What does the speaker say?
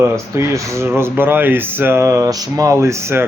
Стоїш, розбираєшся, шмалишся.